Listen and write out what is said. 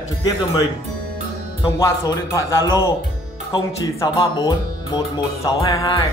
Trực tiếp cho mình thông qua số điện thoại Zalo 09634 11622.